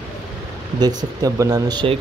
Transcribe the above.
देख सकते हैं बनाना शेक।